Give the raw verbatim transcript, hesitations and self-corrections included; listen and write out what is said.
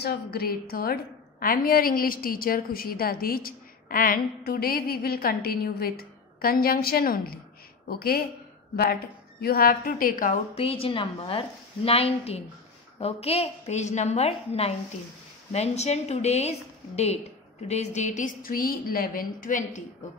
Of grade third. I am your English teacher Khushi Dadhich, and today we will continue with conjunction only. Okay, but you have to take out page number nineteen. Okay, page number nineteen. Mention today's date. Today's date is three eleven twenty. Okay.